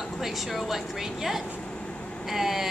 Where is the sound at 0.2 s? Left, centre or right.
Centre.